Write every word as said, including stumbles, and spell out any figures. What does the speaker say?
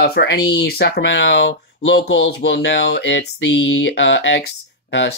Uh, for any Sacramento locals will know it's the uh, ex uh,